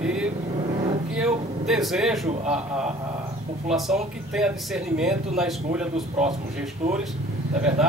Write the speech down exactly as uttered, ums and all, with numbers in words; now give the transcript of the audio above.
E o que eu desejo à, à, à população que tenha discernimento na escolha dos próximos gestores, não é verdade?